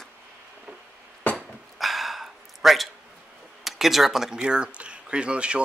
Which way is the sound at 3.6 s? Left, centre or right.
Centre.